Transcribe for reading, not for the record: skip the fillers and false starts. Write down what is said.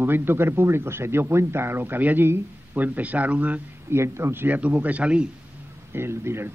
Momento que el público se dio cuenta de lo que había allí, pues empezaron a... Y entonces ya tuvo que salir el director.